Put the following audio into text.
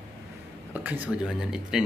اکھیں سُڄ ونڄن، اتنے۔